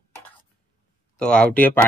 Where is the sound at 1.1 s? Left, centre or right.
Centre.